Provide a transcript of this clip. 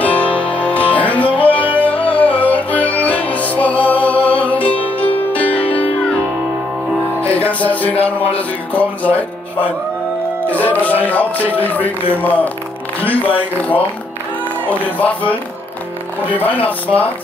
And the world will live as one. Hey, ganz herzlichen Dank nochmal, dass ihr gekommen seid. Ich meine, ihr seid wahrscheinlich hauptsächlich wegen dem Glühwein gekommen und den Waffeln und dem Weihnachtsmarkt.